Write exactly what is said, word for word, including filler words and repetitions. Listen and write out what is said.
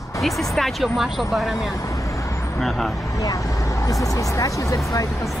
This is statue of Marshal Bagramyan. Uh-huh. Yeah, this is his statue. That's why, because.